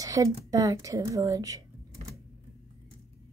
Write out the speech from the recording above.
Head back to the village.